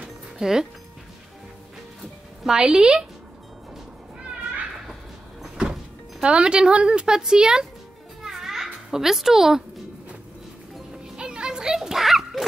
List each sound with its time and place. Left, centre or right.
0.4 s speech: centre
2.5 s speech: centre
6.2 s speech: centre
8.2 s music: centre
8.9 s speech: centre
11.1 s a sound: centre